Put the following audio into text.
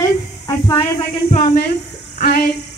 As far as I can promise, I